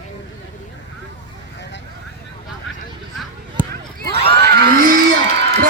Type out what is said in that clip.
เรียบ